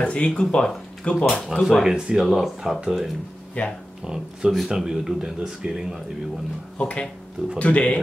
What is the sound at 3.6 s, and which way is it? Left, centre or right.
Speech, left.